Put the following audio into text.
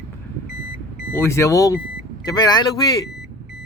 โอ้ยเสียวง จะไปไหนลูกพี่?